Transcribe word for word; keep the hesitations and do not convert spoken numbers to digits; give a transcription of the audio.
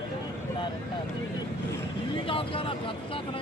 ఈ కాదు కదా, పెద్ద.